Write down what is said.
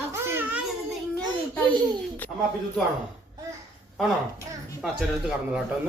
അമ്മ പിതുത്തു ആണോ? ആണോ? അച്ഛനടുത്ത് കടന്നു കേട്ടോ.